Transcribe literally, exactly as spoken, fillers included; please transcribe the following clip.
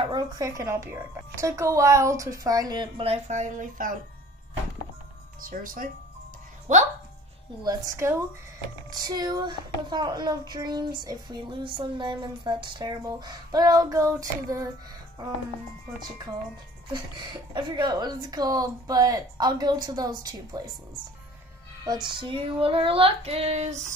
Real quick and I'll be right back. Took a while to find it, but I finally found. Seriously? Well, let's go to the Fountain of Dreams. If we lose some diamonds, that's terrible. But I'll go to the, um, what's it called? I forgot what it's called, but I'll go to those two places. Let's see what our luck is.